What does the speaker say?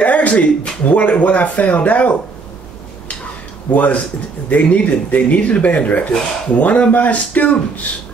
Actually, what I found out was they needed a band director. One of my students.